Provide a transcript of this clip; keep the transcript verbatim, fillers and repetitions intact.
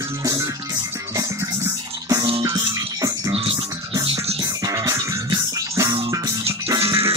(no speech)